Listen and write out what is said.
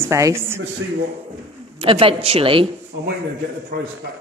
Space. Let's see what... Eventually. I'm waiting to get the price back.